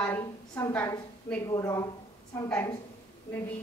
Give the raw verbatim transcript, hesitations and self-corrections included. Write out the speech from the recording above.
Sometimes may go wrong, sometimes maybe.